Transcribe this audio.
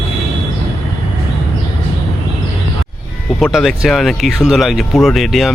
উপরটা দেখছে মানে কি সুন্দর লাগছে, পুরো রেডিয়াম।